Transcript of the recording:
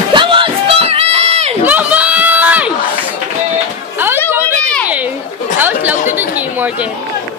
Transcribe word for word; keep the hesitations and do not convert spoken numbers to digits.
Come on, Spartan! Come on! I was louder than you. I was louder than you, Morgan.